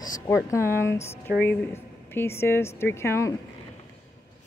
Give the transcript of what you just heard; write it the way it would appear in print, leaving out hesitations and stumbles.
Squirt guns, 3 pieces, 3 count.